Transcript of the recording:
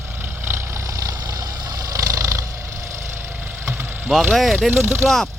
บอกเลยได้ลุ้นทุกรอบ